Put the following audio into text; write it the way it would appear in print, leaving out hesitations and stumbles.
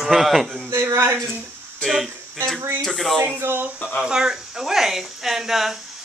They arrived and took every single part away. And.